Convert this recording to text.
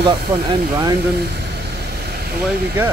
That front end round and away we go.